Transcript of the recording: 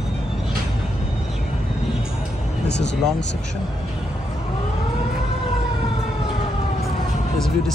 This is long section. As we